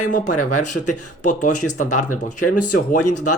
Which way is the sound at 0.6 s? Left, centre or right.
Left.